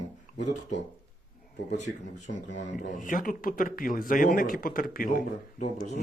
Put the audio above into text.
Ви тут хто? По цьому кримінальному провадженню? Я тут потерпілий, заявник і потерпілий. Добре.